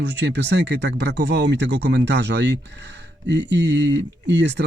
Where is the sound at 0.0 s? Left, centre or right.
Right.